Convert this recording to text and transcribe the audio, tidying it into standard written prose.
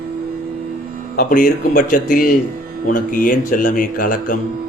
அப்படி இருக்கும் பட்சத்தில் உனக்கு ஏன் செல்லமே கலக்கம்?